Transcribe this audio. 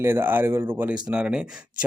లేదా 6,000 రూపాయలు ఇస్తున్నారని.